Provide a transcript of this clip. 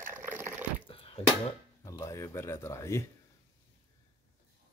الله يبرد راعيه.